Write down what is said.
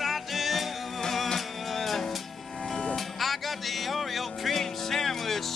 I do. I got the Oreo cream sandwich.